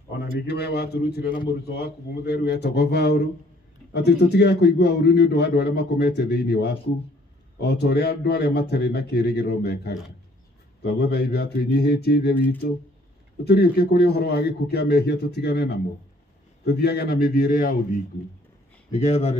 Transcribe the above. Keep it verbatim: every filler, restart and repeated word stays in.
Ona ningĩ we watũrutire na mũrutwo waku mũtheru etagwo Paũlũ atĩ tũtige kũigua ũru nĩ ũndũ wa andũ arĩa makomete thĩinĩ waku, o ta ũrĩa andũ arĩa matarĩ na kĩĩrĩgĩrĩro mekaga. Twagũthaitha twĩnyihĩtie, Ithe witũ, ũtũriũkie kũrĩ ũhoro wa gĩkuũ kĩa mehia, tũtigane namo, tũthiage na mĩthiĩre ya ũthingu, nĩgetha.